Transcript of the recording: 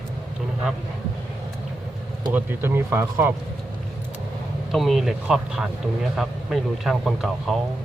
นี่นะครับ ปกติจะมีฝาครอบ ต้องมีเหล็กครอบถ่านตรงนี้ครับ ไม่รู้ช่างคนเก่าเขา